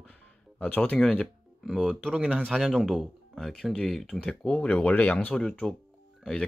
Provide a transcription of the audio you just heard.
저 같은 경우는 이제 뭐 뚜릉이는 한 4년 정도 키운 지 좀 됐고, 그리고 원래 양서류 쪽 이제.